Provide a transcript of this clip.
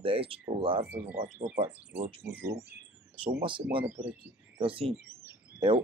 10 titular, fez um ótimo jogo. Passou uma semana por aqui. Então, assim, é